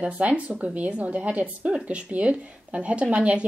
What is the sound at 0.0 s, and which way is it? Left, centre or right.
A woman's voice, right.